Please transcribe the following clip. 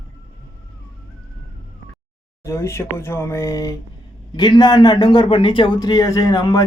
જોઈ શકો છો, અમે ગિરનારના ડુંગર પર નીચે ઉતરી રહ્યા છીએ અને અંબાજી.